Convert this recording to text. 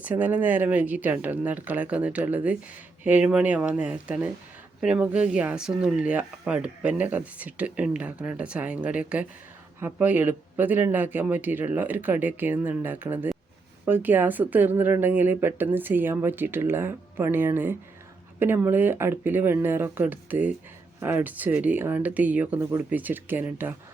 നല്ല നേരം വൈകിട്ടാണ് കേട്ടോ ഇന്ന് അടുക്കളയൊക്കെ വന്നിട്ടുള്ളത്. 7 മണിയാവാൻ നേരത്താണ്. അപ്പോൾ നമുക്ക് ഗ്യാസൊന്നുമില്ല. അപ്പോൾ അടുപ്പന്നെ കത്തിച്ചിട്ട് ഉണ്ടാക്കണം കേട്ടോ ചായയും കടിയൊക്കെ. അപ്പോൾ എളുപ്പത്തിലുണ്ടാക്കാൻ പറ്റിയിട്ടുള്ള ഒരു കടിയൊക്കെയാണ് ഇന്ന് ഉണ്ടാക്കണത്. അപ്പോൾ ഗ്യാസ് തീർന്നിട്ടുണ്ടെങ്കിൽ പെട്ടെന്ന് ചെയ്യാൻ പറ്റിയിട്ടുള്ള പണിയാണ്. അപ്പോൾ നമ്മൾ അടുപ്പിൽ വെണ്ണീറൊക്കെ എടുത്ത് അടിച്ചോരി അങ്ങോട്ട് തീയൊക്കെ ഒന്ന് പിടിപ്പിച്ചെടുക്കാൻ കേട്ടോ.